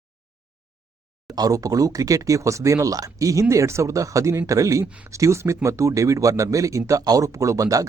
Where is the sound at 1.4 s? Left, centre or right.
Right.